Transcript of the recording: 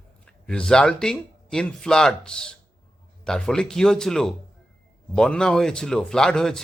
Resulting in floods, তার ফলে কি হয়েছিল? বন্যা হয়েছিল, ফ্লাড হয়েছিল।